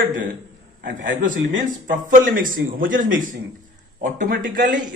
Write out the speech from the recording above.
And vigorously means properly mixing, homogeneous mixing. Automatically